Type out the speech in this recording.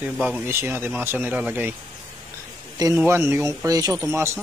Ito yung bagong ECU natin mga sir nilalagay. 10.1 yung presyo, tumaas na.